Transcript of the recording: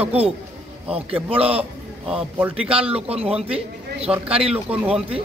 କେବଳ ପଲିଟିକାଲ ଲୋକ ନୁହନ୍ତି, ସରକାରୀ ଲୋକ ନୁହନ୍ତି।